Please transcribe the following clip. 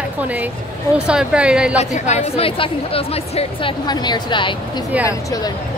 Connie, also a very, very lovely person. It was my second time here today. This is the children.